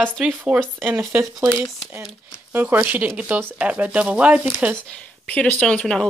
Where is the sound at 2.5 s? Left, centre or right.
Right.